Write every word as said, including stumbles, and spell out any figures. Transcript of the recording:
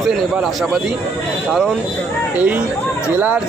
এবার আশাবাদী, কারণ এই জেলার।